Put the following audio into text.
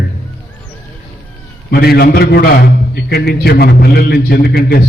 మరి వీళ్ళందరూ కూడా ఇక్కడి నుంచే మన పల్లెల నుంచి, ఎందుకంటే.